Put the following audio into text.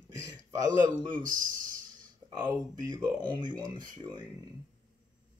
If I let loose, I'll be the only one feeling.